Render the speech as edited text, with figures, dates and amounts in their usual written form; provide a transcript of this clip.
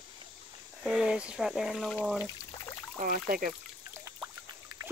There it is, it's right there in the water. Oh, I think I.